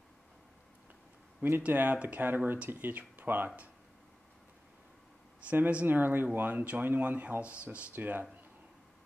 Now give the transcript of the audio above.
We need to add the category to each product. Same as in earlier one, join one helps us do that.